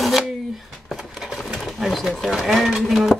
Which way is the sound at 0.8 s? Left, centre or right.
Centre.